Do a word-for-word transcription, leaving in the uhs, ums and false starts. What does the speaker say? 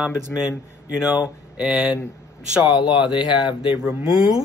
Ombudsman, you know, and inshallah, they have, they remove.